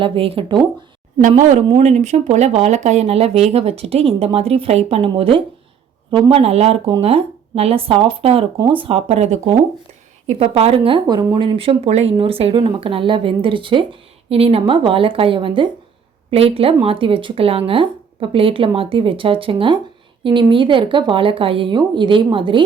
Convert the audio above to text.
வேகட்டும். நம்ம ஒரு 3 நிமிஷம் போல் வாழைக்காயை நல்லா வேக வச்சுட்டு இந்த மாதிரி ஃப்ரை பண்ணும்போது ரொம்ப நல்லா இருக்குங்க. நல்லா சாஃப்டாக இருக்கும் சாப்பிட்றதுக்கும். இப்போ பாருங்கள், ஒரு 3 நிமிஷம் போல் இன்னொரு சைடும் நமக்கு நல்லா வெந்துருச்சு. இனி நம்ம வாழைக்காயை வந்து பிளேட்டில் மாற்றி வச்சுக்கலாங்க. இப்போ பிளேட்டில் மாற்றி வச்சாச்சுங்க. இனி மீதம் இருக்க வாழைக்காயையும் இதே மாதிரி.